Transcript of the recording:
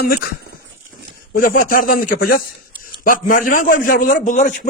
Bu defa tardanlık yapacağız. Bak merdiven koymuşlar bunlara. Bunlara çıkma.